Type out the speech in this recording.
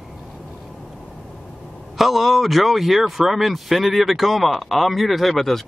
Hello, Joe here from Infiniti of Tacoma. I'm here to tell you about this